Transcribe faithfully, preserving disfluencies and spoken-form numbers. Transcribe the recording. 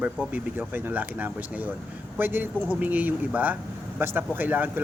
Po, bibigyan ko kayo ng lucky numbers ngayon. Pwede rin pong humingi yung iba, basta po kailangan ko